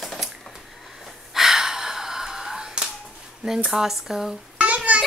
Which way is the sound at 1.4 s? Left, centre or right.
Centre.